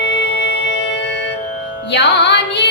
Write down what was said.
யான்.